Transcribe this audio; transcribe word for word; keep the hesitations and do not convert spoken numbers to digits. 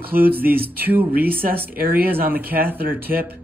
Includes these two recessed areas on the catheter tip.